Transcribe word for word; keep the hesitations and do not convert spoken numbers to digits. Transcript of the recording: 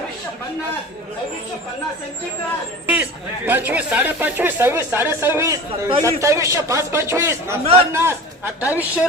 सव्वीसशे पन्नास, सव्वीसशे पन्नास यांची वीस, पंचवीस, साडे पंचवीस, सव्वीस, साडे सव्वीस, सत्तावीसशे पाच, पंचवीस, पन्नास, अठ्ठावीसशे.